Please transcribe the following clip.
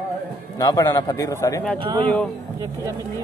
No, pero no es para ti, Rosario. Me la chupo yo. Yo es que ya me lío.